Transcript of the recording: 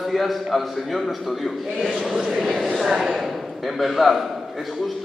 Gracias al Señor nuestro Dios. Es justo y necesario. En verdad, es justo.